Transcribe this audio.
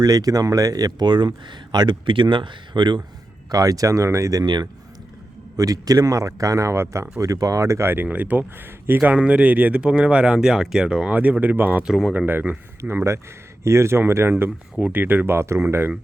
ലേക്ക് നമ്മളെ എപ്പോഴും അടുപ്പിക്കുന്ന ഒരു കാഴ്ച എന്ന് പറയുന്നത് ഇത് തന്നെയാണ്. ഒരിക്കലും മറക്കാനാവാത്ത ഒരുപാട് കാര്യങ്ങൾ. ഇപ്പോൾ ഈ കാണുന്നൊരു ഏരിയ ഇതിപ്പോൾ ഇങ്ങനെ വരാന്തി ആക്കിയാട്ടോ. ആദ്യം ഇവിടെ ഒരു ബാത്റൂമൊക്കെ ഉണ്ടായിരുന്നു. നമ്മുടെ ഈ ഒരു ചുമര് രണ്ടും കൂട്ടിയിട്ടൊരു ബാത്റൂം ഉണ്ടായിരുന്നു.